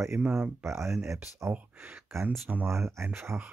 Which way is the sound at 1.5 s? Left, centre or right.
Right.